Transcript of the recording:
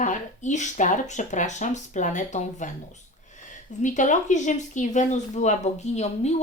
Isztar, przepraszam, z planetą Wenus. W mitologii rzymskiej Wenus była boginią miłości.